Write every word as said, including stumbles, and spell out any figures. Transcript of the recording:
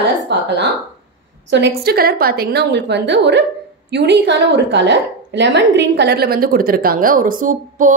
Colours பார்க்கலாம். So next colour பார்த்தீங்கன்னா உங்களுக்கு வந்து ஒரு யூனிக்கான ஒரு colour, lemon green கலரில் வந்து கொடுத்துருக்காங்க. ஒரு சூப்பர்.